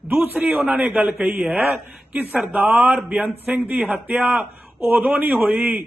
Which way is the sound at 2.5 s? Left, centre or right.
Right.